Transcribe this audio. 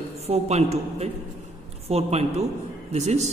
4.2, right? 4.2. This is.